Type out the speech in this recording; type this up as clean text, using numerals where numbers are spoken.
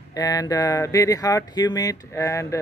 And very hot, humid, and